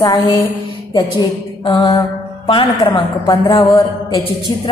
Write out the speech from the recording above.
आहे. त्याचे पान क्रमांक 15वर त्याचे चित्र.